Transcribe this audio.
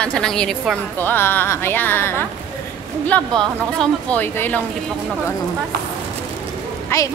Saan ang uniform ko? Ah, ayan. Naglaba, nakasampoy. Kaya lang di pa ako nag-ano. Ay,